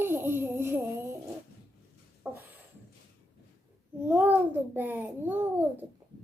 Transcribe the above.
Of. Ne oldu be? Ne oldu?